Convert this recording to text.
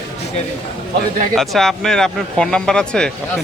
আচ্ছা, আপনার phone number আছে? আপনি?